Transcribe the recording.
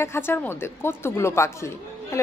খাঁচার মধ্যে কতগুলো পাখি। হ্যালো।